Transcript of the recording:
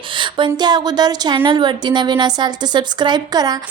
पण त्या अगोदर चॅनलवरती नवीन असाल तर सबस्क्राईब करा.